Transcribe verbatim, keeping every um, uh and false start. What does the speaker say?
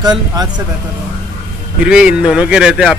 कल आज से बेहतर रहा। फिर भी इन दोनों के रहते आप।